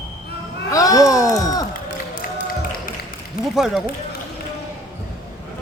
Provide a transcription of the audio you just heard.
와. 누구 파울이라고?